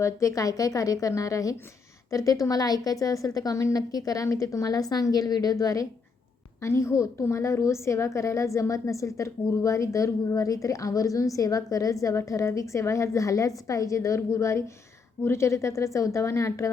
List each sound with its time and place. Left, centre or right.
0.0 s a woman's voice: left